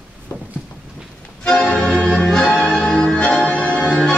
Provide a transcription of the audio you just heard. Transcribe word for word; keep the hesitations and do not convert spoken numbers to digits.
(no speech)